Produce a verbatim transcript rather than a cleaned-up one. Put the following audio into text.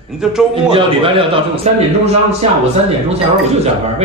你就周末，你要礼拜六到中午三点钟上，下午三点钟下班我就加班。